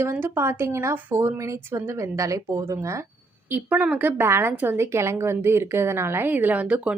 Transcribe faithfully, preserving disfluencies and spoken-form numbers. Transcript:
இது வந்து பார்த்தீங்கன்னா ஃபோர் மினிட்ஸ் வந்து வெந்தாலே போதுங்க. இப்போ நமக்கு பேலன்ஸ் வந்து கிழங்கு வந்து இருக்கிறதுனால இதில் வந்து கொஞ்சம்.